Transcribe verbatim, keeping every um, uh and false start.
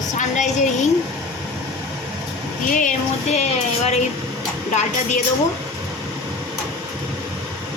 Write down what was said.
সানরাইজের হিং দিয়ে এর মধ্যে এবার এই ডালটা দিয়ে দেবো।